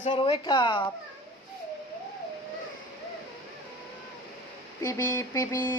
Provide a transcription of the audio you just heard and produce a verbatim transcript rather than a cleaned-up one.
Sir, wake up. P P P P.